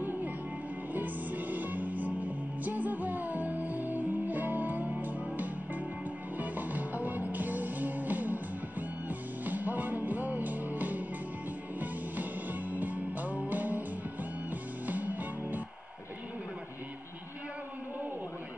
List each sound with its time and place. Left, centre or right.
0.9 s music: right